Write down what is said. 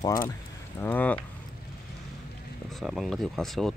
Khóa này. Đó. Bằng cái chìa khóa CO.